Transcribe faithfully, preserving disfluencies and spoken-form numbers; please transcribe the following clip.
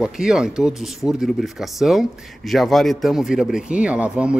Aqui, ó, em todos os furos de lubrificação. Já varetamos o virabrequim, ó, lavamos.